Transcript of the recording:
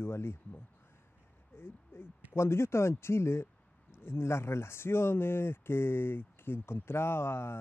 Individualismo. Cuando yo estaba en Chile, en las relaciones que encontraba.